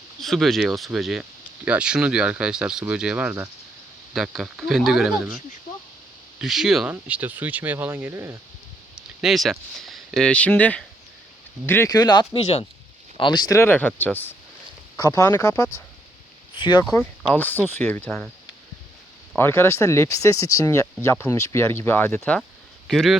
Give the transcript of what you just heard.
Su böceği o, su böceği. Ya şunu diyor arkadaşlar, su böceği var da. Bir dakika, ben de göremedim. Düşmüş bak. Düşüyor lan. İşte su içmeye falan geliyor ya. Neyse. Şimdi direkt öyle atmayacaksın. Alıştırarak atacağız. Kapağını kapat. Suya koy. Alışsın suya bir tane. Arkadaşlar, lepistes için yapılmış bir yer gibi adeta. Görüyorsunuz.